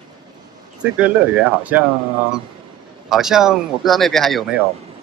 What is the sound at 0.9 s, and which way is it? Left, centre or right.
Speech, centre.